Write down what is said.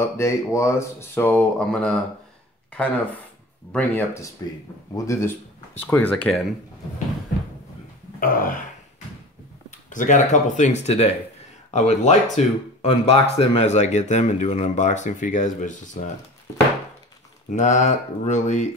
Update was, so I'm gonna kind of bring you up to speed. We'll do this as quick as I can. Because I got a couple things today. I would like to unbox them as I get them and do an unboxing for you guys, but it's just not really.